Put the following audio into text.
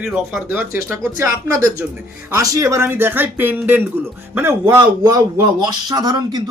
Offer দেওয়ার চেষ্টা করছি আপনাদের জন্য। আসি এবার আমি দেখাই পেন্ডেন্ট গুলো, মানে wow wow wow, অসাধারণ কিন্তু।